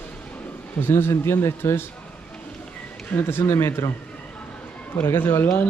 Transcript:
Por si no se entiende, esto es una estación de metro. Por acá se va al baño.